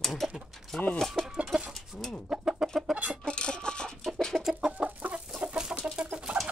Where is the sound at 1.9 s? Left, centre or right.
Right.